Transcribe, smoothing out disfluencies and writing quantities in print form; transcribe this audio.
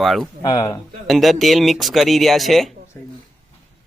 વાળું. હા. અંદર તેલ મિક્સ કરી રહ્યા છે.